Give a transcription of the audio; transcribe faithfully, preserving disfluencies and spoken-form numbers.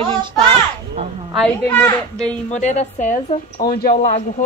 A gente tá. Uhum. Aí vem, More... vem Moreira César, onde é o Lago.